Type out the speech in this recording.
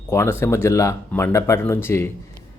కోనసీమ జిల్లా మండపేట నుంచి.